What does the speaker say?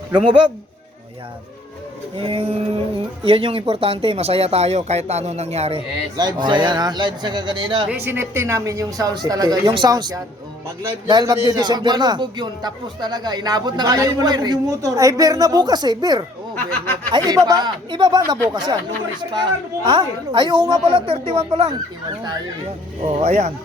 Lumubog. O, yan. Yun yung importante, masaya tayo kahit ano nangyari. Yes. Oh, Live sa ayan, ha. Live sa kaganina. Hindi, sinipti namin yung sounds Safety. talaga. Yung sounds. Oo. Pag live Dahil magde-December na. Malubog yun, tapos talaga. Inabot na nga yung wire eh. Yung motor. Ay, beer na bukas eh, beer. Oo, beer na. Ay, iba ba na bukas yan? Lunes pa. Ha? Ay, oo nga pala, 31 pa lang. 31 tayo eh. Oh, ayan.